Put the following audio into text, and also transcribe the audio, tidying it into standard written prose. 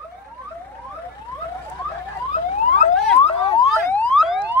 (no speech)